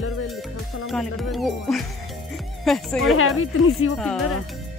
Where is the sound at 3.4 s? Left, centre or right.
Left.